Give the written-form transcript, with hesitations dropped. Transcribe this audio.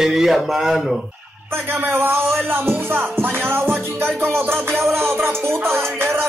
Mano. Que me bajo de la musa. Mañana voy a chingar con otra diabla, otra puta. En guerra.